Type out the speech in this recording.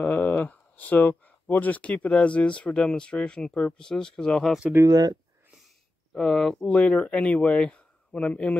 So we'll just keep it as is for demonstration purposes, because I'll have to do that later anyway when I'm